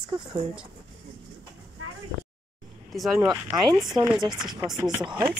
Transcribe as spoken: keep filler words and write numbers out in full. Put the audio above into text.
Gefüllt. Die soll nur eins neunundsechzig kosten, diese Holz.